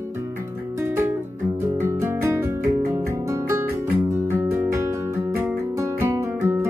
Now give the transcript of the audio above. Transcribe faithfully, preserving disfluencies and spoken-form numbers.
(no speech)